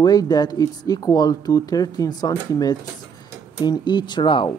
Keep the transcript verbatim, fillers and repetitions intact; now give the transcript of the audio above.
Way that it's equal to thirteen centimeters in each row.